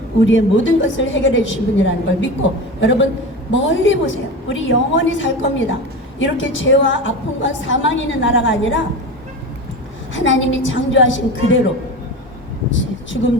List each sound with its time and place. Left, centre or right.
0.3 s a woman's voice: left
10.2 s a woman's voice: left